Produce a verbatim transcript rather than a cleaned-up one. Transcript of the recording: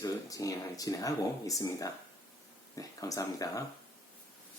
진행하고 있습니다. 네, 감사합니다.